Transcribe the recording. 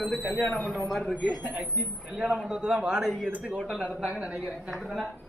வந்து கல்யாண மண்டபம் மாதிரி இருக்கு. I think கல்யாண மண்டபத்தை தான் வாடகைக்கு எடுத்து ஹோட்டல் நடத்துறாங்கன்னு நினைக்கிறேன். கரெக்டு தானே?